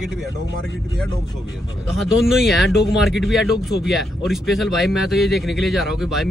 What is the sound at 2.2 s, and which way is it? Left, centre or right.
A man's voice, centre.